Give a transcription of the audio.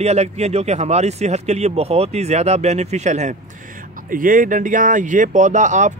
लगती हैं जो कि हमारी सेहत के लिए बहुत ही ज़्यादा बेनिफिशियल हैं। ये डंडियाँ, ये पौधा आप।